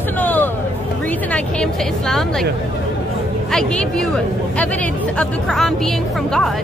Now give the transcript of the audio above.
Personal reason I came to Islam, like, I gave you evidence of the Quran being from God.